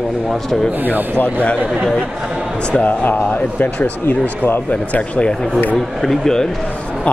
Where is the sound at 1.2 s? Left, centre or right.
Left.